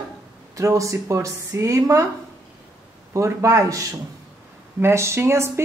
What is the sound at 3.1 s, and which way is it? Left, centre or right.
A woman's voice, right.